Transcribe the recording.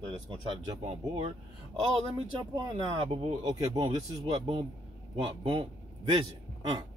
There that's gonna try to jump on board. Oh, let me jump on now. Nah, but okay, boom. This is what boom, one, boom, vision.